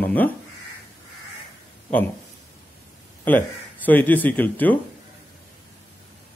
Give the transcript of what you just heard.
എന്ന് വന്നു, അല്ലേ? So it is equal to